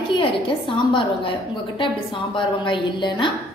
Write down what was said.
அரைக்க சாம்பார் வெங்காயம், உங்ககிட்ட அப்படி சாம்பார் வெங்காயம் இல்லைன்னா